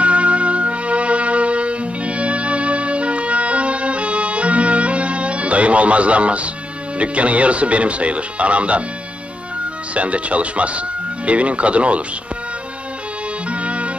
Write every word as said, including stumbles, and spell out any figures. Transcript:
Dayım olmazlanmaz. Dükkanın yarısı benim sayılır, anamdan. Sen de çalışmazsın. Evinin kadını olursun.